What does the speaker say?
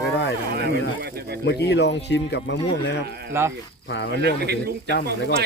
ก็ได้ทำอะไรก็ได้เมื่อกี้ลองชิมกับมะม่วงนะครับ เหรอ ผ่ามะม่วงมาถึงจ้ำแล้วก็